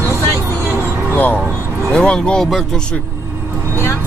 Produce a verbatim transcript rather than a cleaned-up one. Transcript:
No sightseeing? No. I want go back to ship. Yeah.